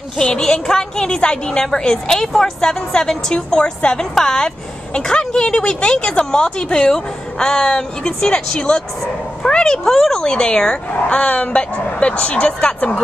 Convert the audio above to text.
Candy, and Cotton Candy's ID number is A4772475. And Cotton Candy, we think, is a Maltipoo. You can see that she looks pretty poodly there, but she just got some